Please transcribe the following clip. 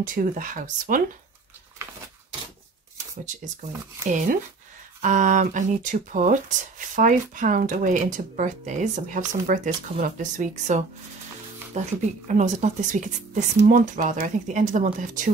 To the house one, which is going in. I need to put £5 away into birthdays, and we have some birthdays coming up this week, so that'll be, oh no, is it not this week? It's this month rather. I think the end of the month I have two.